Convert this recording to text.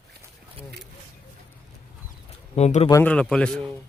ಒಬ್ರು ಬಂದ್ರಲ್ಲ ಪೊಲೀಸ್.